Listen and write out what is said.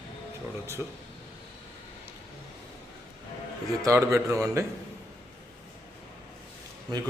చూడొచ్చు. ఇది third bedroom అండి. మీకు.